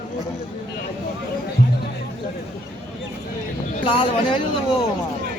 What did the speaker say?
লাল মানে হইলো।